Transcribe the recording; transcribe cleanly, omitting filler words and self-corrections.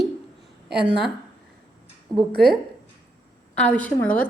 എന്ന ബുക്ക് ആവശ്യമുള്ളവർ.